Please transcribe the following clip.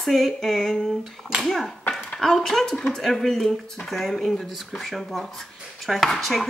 And yeah, I'll try to put every link to them in the description box. Try to check